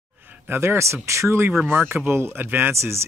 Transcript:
Now, there are some truly remarkable advances